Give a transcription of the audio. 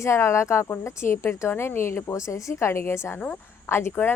ఈసారి అలా కాకుండా చీపురుతోనే నీళ్లు పోసేసి కడిగేశాను. అది కూడా.